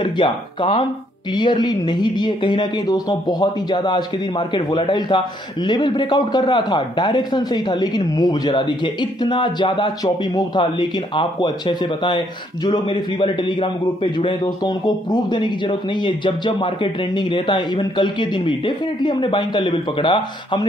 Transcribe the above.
गया, काम क्लियरली नहीं दिए। कहीं ना कहीं दोस्तों बहुत ही ज्यादा आज के दिन मार्केट वोलेटाइल था, लेवल ब्रेकआउट कर रहा था, डायरेक्शन सही था, लेकिन मूव जरा देखिए इतना ज्यादा चॉपी मूव था। लेकिन आपको अच्छे से बताएं, जो लोग मेरे फ्री वाले टेलीग्राम ग्रुप पे जुड़े हैं दोस्तों, उनको प्रूफ देने की जरूरत नहीं है। जब जब मार्केट ट्रेंडिंग रहता है, इवन कल के दिन भी डेफिनेटली हमने बाइंग का लेवल पकड़ा, हमने।